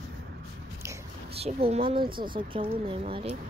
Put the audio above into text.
15만원 써서 겨우 4마리?